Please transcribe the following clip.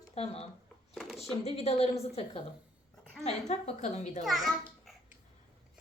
Tamam. Şimdi vidalarımızı takalım. Hadi tak bakalım vidaları. Tak.